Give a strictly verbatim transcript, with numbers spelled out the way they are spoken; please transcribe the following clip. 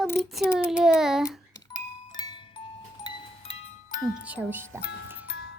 Bir türlü. Hı, çalıştı.